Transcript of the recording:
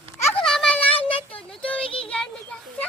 এখন আমার রান্নার জন্য তুমি কি রান্না যাচ্ছ?